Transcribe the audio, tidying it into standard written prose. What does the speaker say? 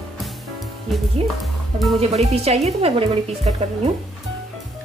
ये देखिए, अभी मुझे बड़े पीस चाहिए तो मैं बड़े बड़े पीस कट कर रही हूँ।